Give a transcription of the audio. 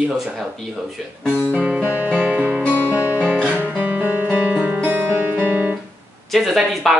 和弦还有 D 和弦。接着在第八。